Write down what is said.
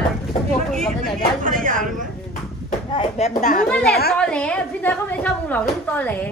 โทรคุยกับมันหน่อยได้ ภรรยาเลยไหม ได้แบมด่า มึงนั่นแหละตอแหลพี่น้อยเขาไม่ชอบมึงหรอกเรื่องตอแหล